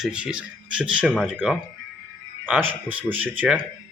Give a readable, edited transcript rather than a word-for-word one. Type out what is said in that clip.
Przycisk, przytrzymać go, aż usłyszycie.